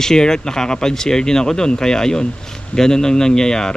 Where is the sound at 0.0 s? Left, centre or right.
Centre.